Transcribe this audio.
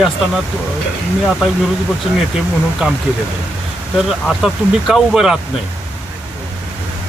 असताना तुम्ही आता विरोधी पक्ष नेते म्हणून काम केलेलं आहे, तर आता तुम्ही का उभं राहत नाही?